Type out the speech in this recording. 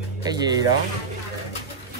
Cái gì đó.